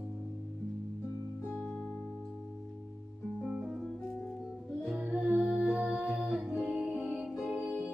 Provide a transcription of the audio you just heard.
Langit.